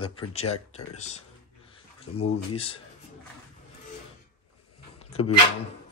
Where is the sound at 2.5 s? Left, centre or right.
Centre.